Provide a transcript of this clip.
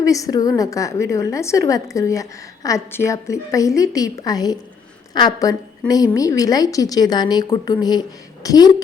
विसरू नका. व्हिडिओला सुरुवात करूया. आजची आपली पहिली टीप आहे, आपण नेहमी विलायचीचे दाणे कुटून हे खीर.